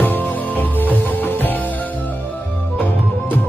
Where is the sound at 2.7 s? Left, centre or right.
Left.